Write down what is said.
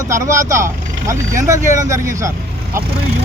తర్వాత మళ్ళీ జనరల్ చేయడం జరిగింది సార్. అప్పుడు.